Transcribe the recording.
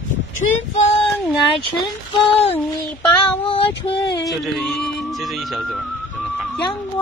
春风啊，春风，你把我吹就这一小撮就能看。阳光。